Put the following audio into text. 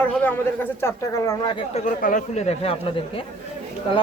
হবে আমাদের কাছে চারটা কালার, আমরা এক একটা করে কালার খুলে দেখাই আপনাদেরকে। কালার।